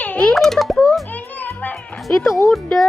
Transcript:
Ini tepung. Itu udah.